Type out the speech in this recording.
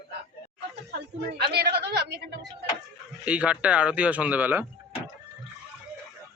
এই ঘাটটায় আরতি হয় সন্ধ্যেবেলা।